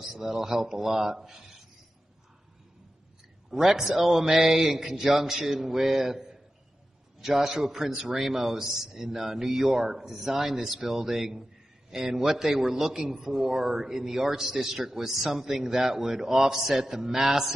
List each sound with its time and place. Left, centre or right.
0.0 s a man's voice: centre
3.4 s a man's voice: centre